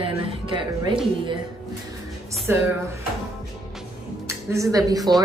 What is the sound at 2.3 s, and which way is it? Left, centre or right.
Music, centre.